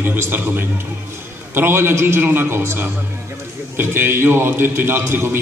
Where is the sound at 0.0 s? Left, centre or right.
Right.